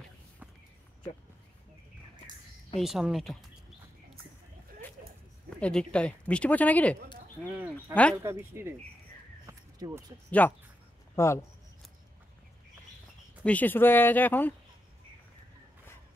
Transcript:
এই সামনেটা, এদিকটায় বৃষ্টি পড়ছে নাকি রে? হ্যাঁ, বৃষ্টি রে, বৃষ্টি পড়ছে। যা ভালো, বৃষ্টি শুরু হয়ে গেছে এখন।